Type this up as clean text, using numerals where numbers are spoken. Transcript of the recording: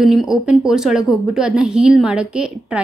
ನಿಮ್ಮ open pores ಒಳಗೆ ಹೋಗ್ಬಿಟ್ಟು ಅದನ್ನ ಹೀಲ್ ಮಾಡೋಕ್ಕೆ ಟ್ರೈ.